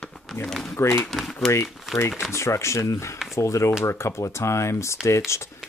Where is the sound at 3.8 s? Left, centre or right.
Left.